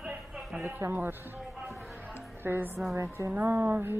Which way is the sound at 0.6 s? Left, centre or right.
Right.